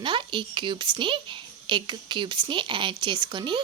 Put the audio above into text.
ఈ క్యూబ్స్ని, egg క్యూబ్స్ని add చేసుకొని.